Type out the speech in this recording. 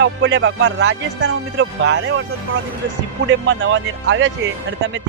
ઉપરલા ભાગમાં રાજસ્થાનમાં મિત્રો ભારે વરસાદ પડવાથી મિત્રો સીપુ ડેમમાં નવા નીર આવ્યા છે અને તમે.